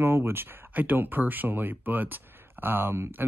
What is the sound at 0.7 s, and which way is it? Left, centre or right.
Speech, right.